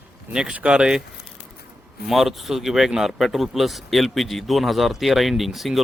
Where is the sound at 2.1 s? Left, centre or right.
Centre.